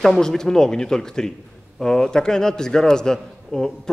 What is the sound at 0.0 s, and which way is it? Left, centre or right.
A man's voice, centre.